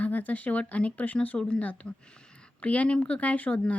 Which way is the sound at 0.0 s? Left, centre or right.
Left.